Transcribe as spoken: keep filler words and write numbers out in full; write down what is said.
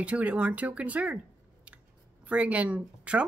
Two that weren't too concerned. Friggin' Trump.